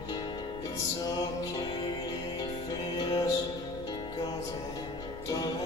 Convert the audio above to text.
It's okay to eat fish, 'cause I don't.